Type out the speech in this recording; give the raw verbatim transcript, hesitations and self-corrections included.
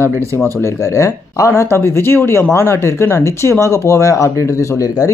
அப்படின்னு சீமான் சொல்லியிருக்காரு. ஆனா தம்பி விஜயோடைய மாநாட்டிற்கு நான் நிச்சயமாக போவேன் அப்படின்றது சொல்லியிருக்காரு.